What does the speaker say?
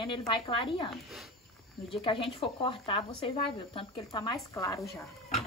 Ele vai clareando. No dia que a gente for cortar, vocês vão ver o tanto que ele tá mais claro já.